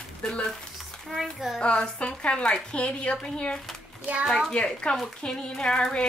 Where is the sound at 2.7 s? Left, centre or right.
Left.